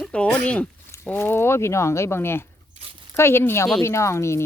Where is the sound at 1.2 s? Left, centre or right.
Left.